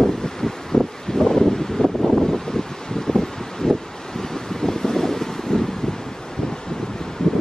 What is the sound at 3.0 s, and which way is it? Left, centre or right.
Wind, centre.